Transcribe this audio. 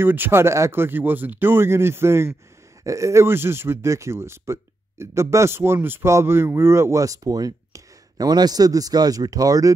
He would try to act like he wasn't doing anything. It was just ridiculous. But the best one was probably when we were at West Point. Now, when I said this guy's retarded,